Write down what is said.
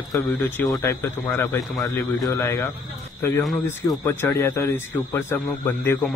का वीडियो चाहिए वो टाइप का तुम्हारा भाई तुम्हारे लिए वीडियो लाएगा। तो अभी हम लोग इसके ऊपर चढ़ जाते हैं और इसके ऊपर से हम लोग बंदे को।